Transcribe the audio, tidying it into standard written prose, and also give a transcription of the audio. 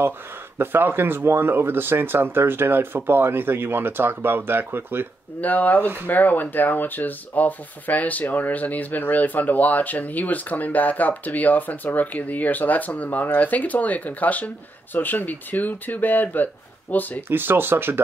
The Falcons won over the Saints on Thursday Night Football. Anything you want to talk about with that quickly? No, Alvin Kamara went down, which is awful for fantasy owners, and he's been really fun to watch, and he was coming back up to be Offensive Rookie of the Year, so that's something to monitor. I think it's only a concussion, so it shouldn't be too, too bad, but we'll see. He's still such a